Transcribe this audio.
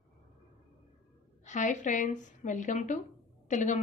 Hi friends, welcome to Telugu.